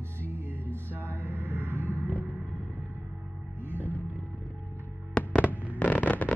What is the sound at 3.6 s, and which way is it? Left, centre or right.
Music, left.